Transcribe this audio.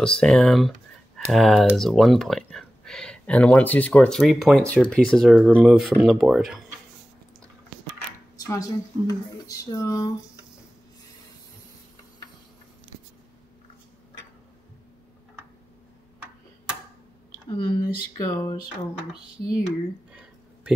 Sam has 1 point. And once you score 3 points, your pieces are removed from the board. It's my turn. Mm-hmm. Right, so... And then this goes over here.